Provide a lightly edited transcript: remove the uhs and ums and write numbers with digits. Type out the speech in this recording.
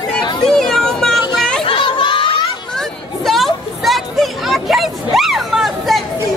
Sexy on my right. I look so sexy, I can't stand my sexy.